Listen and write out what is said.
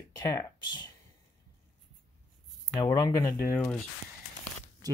Caps. Now what I'm going to do is